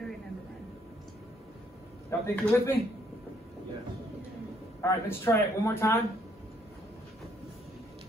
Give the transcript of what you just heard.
I remember that. Y'all think you're with me? Yes. All right, let's try it one more time.